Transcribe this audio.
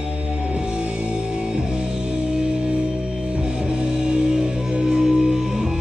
(no speech)